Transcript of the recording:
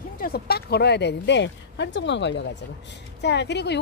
힘줘서 빡 걸어야 되는데 한쪽만 걸려가지고. 자, 그리고.